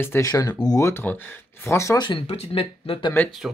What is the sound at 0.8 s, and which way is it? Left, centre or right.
Speech, left.